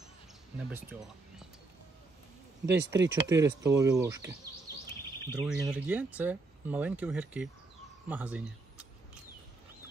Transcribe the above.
Не без цього. Десь 3-4 столові ложки. Другий інгредієнт — це маленькі огірки в магазині.